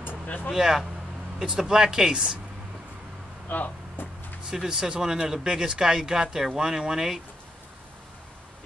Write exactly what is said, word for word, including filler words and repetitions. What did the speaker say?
This one? Yeah. It's the black case. Oh. See if it says one in there. The biggest guy you got there. One and one eight.